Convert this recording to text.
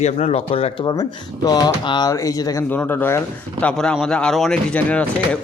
আপনারা লক করে রাখতে পারবেন। তো আর এই যে দেখেন দোনোটা ডয়ার। তারপরে আমাদের আরও অনেক ডিজাইনের আছে।